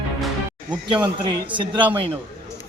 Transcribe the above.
ಮುಖ್ಯಮಂತ್ರಿ ಸಿದ್ದರಾಮಯ್ಯನವರು.